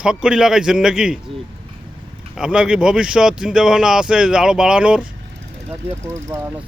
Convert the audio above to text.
শখ করে লাগাইছেন নাকি? জি। আপনার কি ভবিষ্যৎ চিন্তা ভাবনা আছে যে আরও বাড়ানোর? এটা দিয়ে খরচ বাড়ানোর।